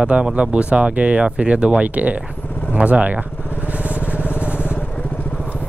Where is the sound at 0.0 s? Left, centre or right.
Right.